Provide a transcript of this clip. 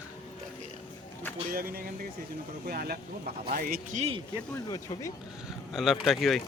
তুই পড়ে যাবি না এখান থেকে, সেই জন্য করে কই আলা। ও বাবা, এ কি, কে তুলবে ছবি? I love Taki ভাই।